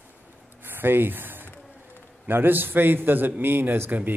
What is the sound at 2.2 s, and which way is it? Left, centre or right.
A man's voice, right.